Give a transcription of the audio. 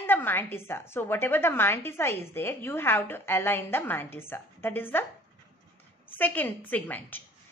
The mantissa. So whatever the mantissa is there, you have to align the mantissa. That is the second segment.